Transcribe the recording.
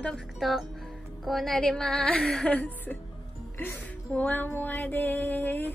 くとこうなります。もわもわです。